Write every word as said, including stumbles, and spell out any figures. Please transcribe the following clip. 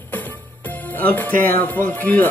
Uptown funk you up.